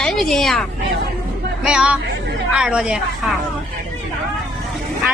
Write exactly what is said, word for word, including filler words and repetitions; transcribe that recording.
三十斤呀？没有，二十多斤啊。二。